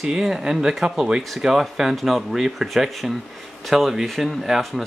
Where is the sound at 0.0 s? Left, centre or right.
Centre.